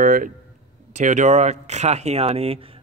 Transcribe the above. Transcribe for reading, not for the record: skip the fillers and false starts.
Teodora Cahyani.